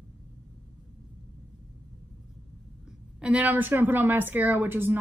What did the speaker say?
And then I'm just gonna put on mascara, which is